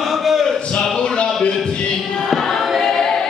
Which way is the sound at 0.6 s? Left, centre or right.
Left.